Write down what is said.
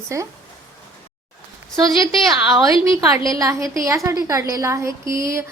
So जे ते oil मी काढलेलं आहे ते यासाठी काढलेलं आहे की.